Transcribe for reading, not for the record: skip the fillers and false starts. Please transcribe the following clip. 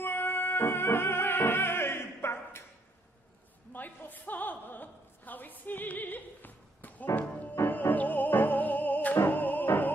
Way back. My poor father, how is he?